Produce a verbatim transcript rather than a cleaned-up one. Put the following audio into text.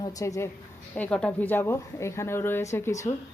হচ্ছে যে এই কটা ভিজাবো, এখানেও রয়েছে কিছু।